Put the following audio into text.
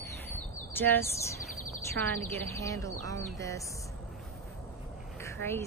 Just trying to get a handle on this crazy.